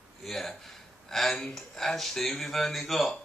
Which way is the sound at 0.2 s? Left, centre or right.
Centre.